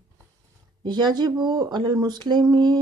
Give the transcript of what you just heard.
यजिबु अलल मुस्लिमी।